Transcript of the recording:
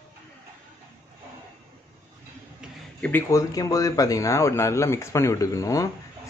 இப்படி கொதிக்கும் போது பார்த்தீங்கன்னா ஒரு நல்லா மிக்ஸ் பண்ணி விட்டுக்கணும்.